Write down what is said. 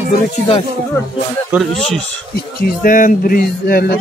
1 300 aytib. 1 300. 200'den 150.